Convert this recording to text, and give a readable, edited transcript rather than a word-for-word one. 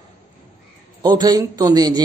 အုပ်ထိန်းသွန်သင်ခြင်း။